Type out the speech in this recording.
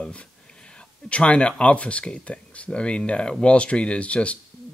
trying to obfuscate things. I mean, Wall Street is just